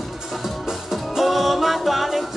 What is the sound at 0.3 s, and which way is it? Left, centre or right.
Music, centre.